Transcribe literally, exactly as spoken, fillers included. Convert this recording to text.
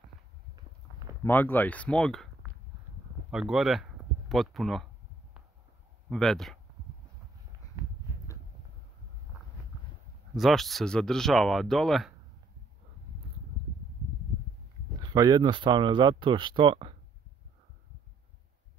Magla i smog, a gore potpuno vedro. Zašto se zadržava dole? Pa jednostavno zato što